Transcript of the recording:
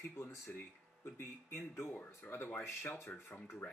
People in the city would be indoors or otherwise sheltered from direct.